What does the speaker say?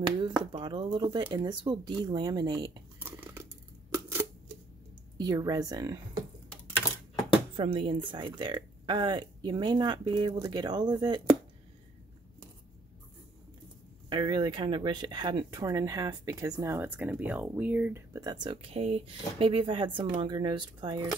Move the bottle a little bit, and this will delaminate your resin from the inside there. You may not be able to get all of it. I really kind of wish it hadn't torn in half because now it's going to be all weird, but that's okay. Maybe if I had some longer nosed pliers.